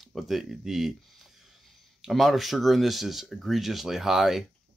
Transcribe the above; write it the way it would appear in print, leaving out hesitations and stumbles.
But the amount of sugar in this is egregiously high.